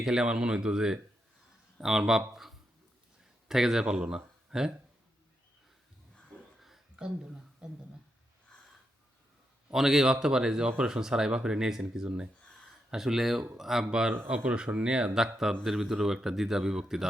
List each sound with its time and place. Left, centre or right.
0.0 s speech: centre
6.6 s a sound: centre
6.9 s a sound: centre
9.7 s speech: centre
12.9 s speech: centre
14.3 s speech: right